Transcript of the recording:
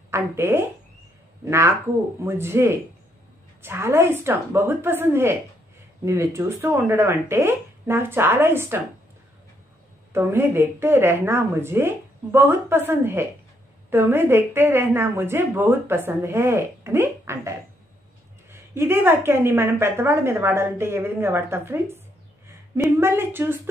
అంటే నాకు ముఝే చాలా ఇష్టం, బహుత్ పసంద్ హే. నిన్ను చూస్తూ ఉండడం అంటే నాకు చాలా ఇష్టం. తుమ్హే దేఖ్తే రహనా ముఝే బహుత్ పసంద్ హే, తుమ్హే దేఖ్తే రహనా ముఝే బహుత్ పసంద్ హే అని అంటారు. ఇదే వాక్యాన్ని మనం పెద్దవాళ్ళ మీద వాడాలంటే ఏ విధంగా వాడతాం ఫ్రెండ్స్? మిమ్మల్ని చూస్తూ